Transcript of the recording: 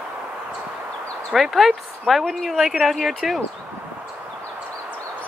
Right, Pipes? Why wouldn't you like it out here too?